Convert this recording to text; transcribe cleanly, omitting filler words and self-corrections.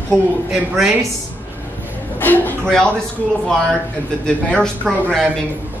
Who embrace Crealdé School of Art and the diverse programming.